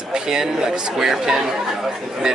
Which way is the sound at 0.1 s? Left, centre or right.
Centre.